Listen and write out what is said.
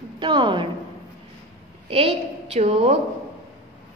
3, 1 ચોક.